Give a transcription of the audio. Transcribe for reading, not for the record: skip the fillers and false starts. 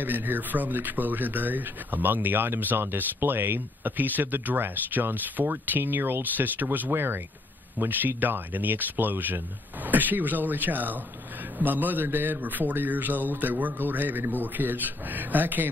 In here from the explosion days. Among the items on display, a piece of the dress John's 14-year-old sister was wearing when she died in the explosion. She was the only child. My mother and dad were 40 years old. They weren't going to have any more kids. I came